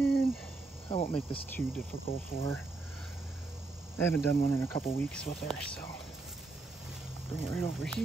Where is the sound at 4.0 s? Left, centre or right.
Centre.